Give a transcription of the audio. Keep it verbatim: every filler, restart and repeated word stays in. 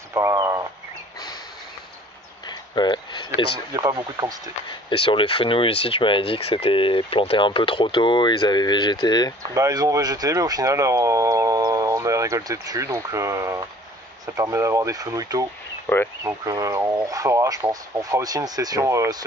C'est pas. Ouais. Il n'y a pas beaucoup de quantité. Et sur les fenouils ici, tu m'avais dit que c'était planté un peu trop tôt, ils avaient végété. Bah, ils ont végété, mais au final, on a récolté dessus, donc euh, ça permet d'avoir des fenouils tôt. Ouais. Donc euh, on refera, je pense. On fera aussi une session euh,